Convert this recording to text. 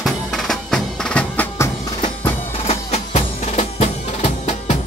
(no speech)